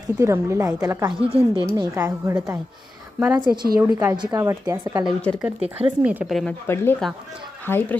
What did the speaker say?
किती रमलेला आहे, त्याला काही घेणं देणं नाही काय घडत आहे. मलाच याची एवढी काळजी का वाटते असं कला विचार करते. खरंच मी याच्या प्रेमात पडले का, हाही प्रश्न.